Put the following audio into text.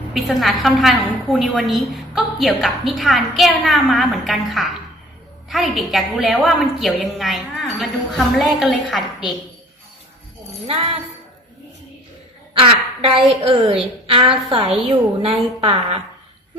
ปริศนาคำทายของคุณครูในวันนี้ก็เกี่ยวกับนิทานแก้วหน้าม้าเหมือนกันค่ะ ถ้าเด็กๆอยากรู้แล้วว่ามันเกี่ยวยังไง มาดูคำแรกกันเลยค่ะเด็กๆ ผมหน้า อะไรเอ่ย อาศัยอยู่ในป่า